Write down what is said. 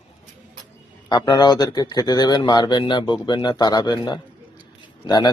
আপনারা ওদেরকে খেতে দেবেন, মারবেন না, বকবেন না, তাড়াবেন না। দানা।